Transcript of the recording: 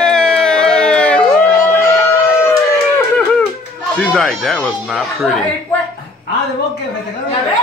She's like, that was not pretty. Ah, de modo que festejaron.